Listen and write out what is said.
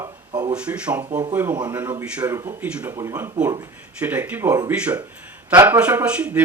অবশ্যই সম্পর্ক এবং অন্যান্য বিষয়ের উপর কিছুটা পরিমাণ পড়বে, সেটা একটি বড় বিষয়। তার পাশাপাশি।